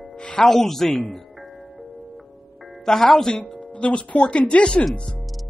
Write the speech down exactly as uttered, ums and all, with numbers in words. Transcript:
Housing. The housing, there was poor conditions.